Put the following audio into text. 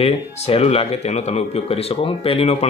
સહેલું લાગે તેનો તમે ઉપયોગ કરી શકો. હું પહેલીનો પણ.